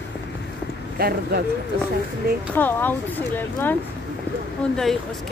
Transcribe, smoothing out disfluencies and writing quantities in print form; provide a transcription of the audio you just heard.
კარგად სახლი. ხო, აუცილებლად უნდა იყოს.